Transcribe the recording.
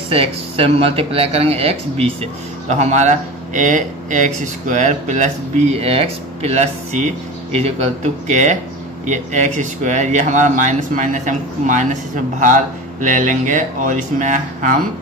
X से multiply करेंगे x B से, तो हमारा a x square plus b x plus c is equal to k, ये एक्स स्क्वायर, ये हमारा माइनस माइनस, हम माइनस इसे बाहर ले लेंगे और इसमें हम।